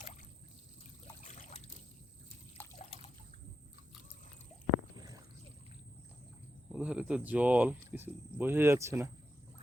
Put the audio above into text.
ওধারে তো জল, কিছু বোঝা যাচ্ছে না।